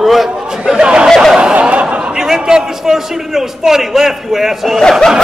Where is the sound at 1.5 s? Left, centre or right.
Right.